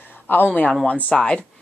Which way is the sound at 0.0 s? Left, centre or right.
Left.